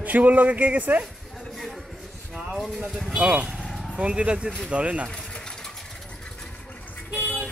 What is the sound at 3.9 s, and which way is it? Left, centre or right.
Speech, right.